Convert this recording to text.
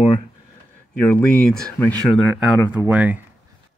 Your leads, make sure they're out of the way.